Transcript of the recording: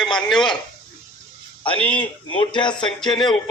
मान्यवर आणि मोठ्या संख्येने.